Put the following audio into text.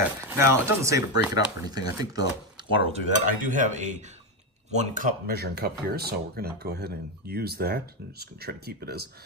Now, it doesn't say to break it up or anything. I think the water will do that. I do have a 1 cup measuring cup here, so we're gonna go ahead and use that. I'm just gonna try to keep it as